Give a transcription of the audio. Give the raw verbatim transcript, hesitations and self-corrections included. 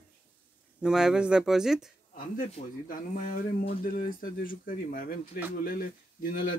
Nu mai aveți depozit? Am depozit, dar nu mai avem modelele astea de jucării. Mai avem trei lulele din alea.